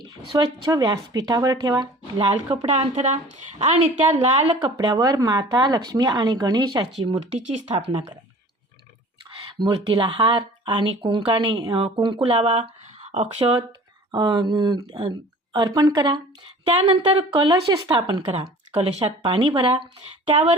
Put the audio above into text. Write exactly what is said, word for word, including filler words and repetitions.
स्वच्छ व्यासपीठावर ठेवा. लाल कपडा अंथरा आणि त्या लाल कपड्यावर माता लक्ष्मी आणि गणेशाची मूर्तीची स्थापना करा. मूर्तीला हार आणि कुंकाने कुंकू लावा, अक्षत अर्पण करा. त्यानंतर कलश स्थापन करा. कलशात पाणी भरा. त्यावर.